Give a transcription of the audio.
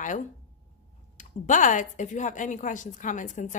But if you have any questions, comments, concerns,